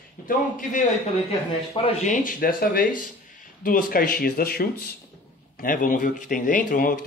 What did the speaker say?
Então, o que veio aí pela internet para a gente, dessa vez, duas caixinhas da Schutz, né? Vamos ver o que tem dentro, vamos ver o que